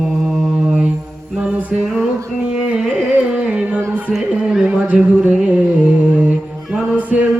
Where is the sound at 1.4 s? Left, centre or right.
Centre.